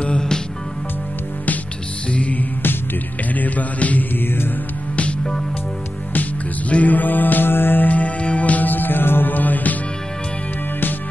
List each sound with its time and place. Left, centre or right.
0.0 s music: left
2.0 s music: left
3.3 s music: left
6.7 s music: left
7.9 s music: left